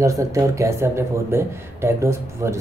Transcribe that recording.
कर सकते हैं और कैसे अपने फ़ोन में टेक्नो।